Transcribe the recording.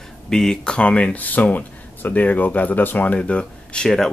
be coming soon. So there you go, guys. I just wanted to share that.